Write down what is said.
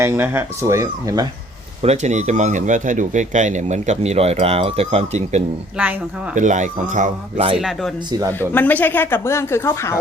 งนะฮะ สวยเห็นไหมคุณรัชนีจะมองเห็นว่าถ้าดูใกล้ๆเนี่ยเหมือนกับมีรอยร้าว แต่ความจริงเป็น ลายของเขาอ่ะ เป็นลายของเขา อ๋อเป็น ลาย ศิลาดล ศิลาดล มันไม่ใช่แค่กระเบื้องคือเขาเผา